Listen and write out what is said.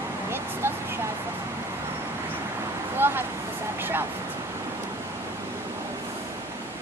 Jetzt, das ist einfach. Vorher habe ich das auch geschafft.